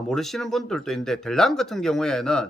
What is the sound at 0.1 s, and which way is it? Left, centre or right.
A man's voice, centre.